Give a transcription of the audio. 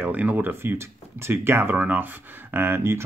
In order for you to gather enough neutron.